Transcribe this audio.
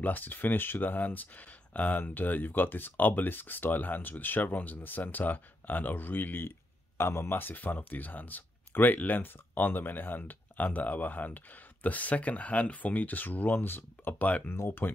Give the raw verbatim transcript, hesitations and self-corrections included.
Blasted finish to the hands, and uh, you've got this obelisk style hands with chevrons in the center, and I really am a massive fan of these hands. Great length on the minute hand and the hour hand. The second hand for me just runs about zero point.